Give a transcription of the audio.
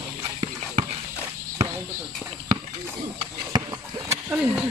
Ano yun?